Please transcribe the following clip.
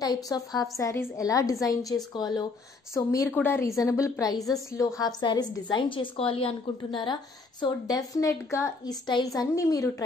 Types of half saris ఎలా design చేసుకోవాలో, so మీరు కూడా రీజనబుల్ ప్రైజెస్లో హాఫ్ శారీస్ డిజైన్ చేసుకోవాలి అనుకుంటున్నారా? సో డెఫినెట్గా ఈ స్టైల్స్ అన్నీ మీరు ట్రై.